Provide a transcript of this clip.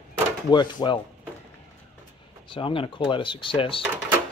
Worked well. So I'm going to call that a success.